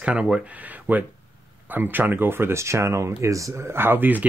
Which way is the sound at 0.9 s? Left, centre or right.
Right.